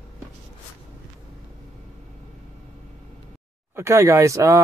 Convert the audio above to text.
Okay guys,